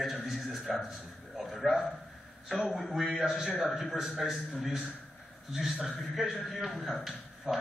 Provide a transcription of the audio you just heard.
This is the stratus of the graph. So we associate the hyperspace to this stratification here. We have